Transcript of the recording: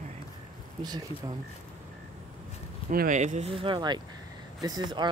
Alright, let's just keep going. Anyways, this is our